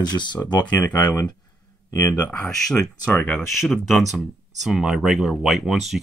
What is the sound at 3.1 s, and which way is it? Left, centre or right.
Speech, left.